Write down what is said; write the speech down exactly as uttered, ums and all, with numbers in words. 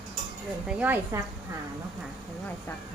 เริ่มทยอยซักผ้าเนาะค่ะทยอยซัก